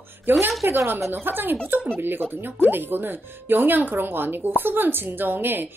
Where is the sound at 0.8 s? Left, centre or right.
Right.